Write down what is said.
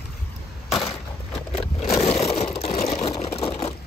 (no speech)